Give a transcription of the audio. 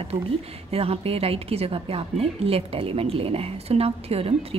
होगी, यहाँ पे राइट की जगह पे आपने लेफ्ट एलिमेंट लेना है। So now theorem.